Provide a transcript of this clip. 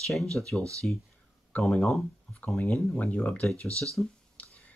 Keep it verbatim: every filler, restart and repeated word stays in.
Change that you'll see coming on, of coming in when you update your system.